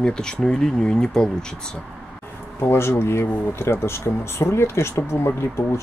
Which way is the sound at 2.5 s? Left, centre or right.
Left.